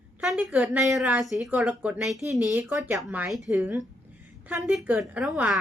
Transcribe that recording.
ท่านที่เกิดในราศีกรกฎในที่นี้ก็จะหมายถึง ท่านที่เกิดระหว่า